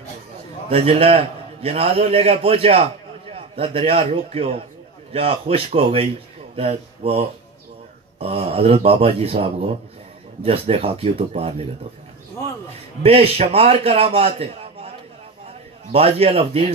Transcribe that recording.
ते जिल्लै जनाजो लेके पहुंचा तो दरिया रुक गयो, जा खुश्क हो गई। तो वो हजरत बाबा जी साहब को जसद खाकी तो पार ले गए। बेशुमार करामात है। बाजी अलफदीन।